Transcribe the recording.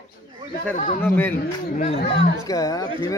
ये सर दोनों मेल, इसका फीमेल।